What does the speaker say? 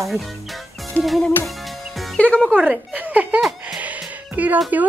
Mira, mira, mira. Mira cómo corre. Qué gracioso.